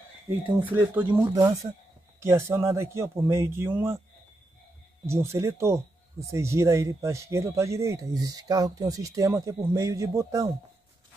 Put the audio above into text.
Ele tem um seletor de mudança que é acionado aqui, ó, por meio de um seletor. Você gira ele para a esquerda ou para a direita. Existe carro que tem um sistema que é por meio de botão.